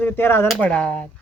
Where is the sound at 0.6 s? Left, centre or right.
Centre.